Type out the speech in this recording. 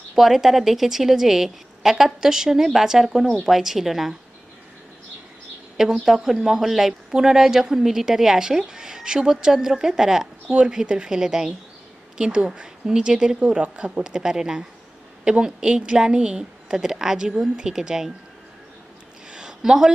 পরে তারা দেখেছিল যে ৭১ সনে বাঁচার কোনো উপায় ছিল না। এবং তখন মহল্লায় পুনরায় যখন মিলিটারি আসে, সুবোধচন্দ্রকে তারা কুয়োর ভিতর ফেলে দেয়, কিন্তু নিজেদেরকেও রক্ষা করতে পারে না এবং এই গ্লানি তাদের আজীবন থেকে যায়। মহল্লা।